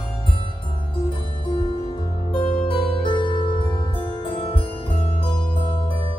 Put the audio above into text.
(no speech)